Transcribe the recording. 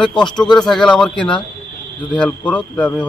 অনেক কষ্ট করে সাইকেল আমার কেনা, যদি হেল্প করো তাহলে আমি।